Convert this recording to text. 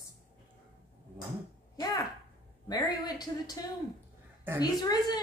What? Yeah. Mary went to the tomb. And He's risen.